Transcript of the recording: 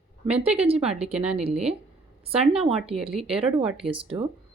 ಮೆಂತೆ ಗಂಜಿ ಮಾಡಲಿಕ್ಕೆ ನಾನಿಲ್ಲಿ ಸಣ್ಣ ವಾಟಿಯಲ್ಲಿ 2 ವಾಟಿಯಷ್ಟು.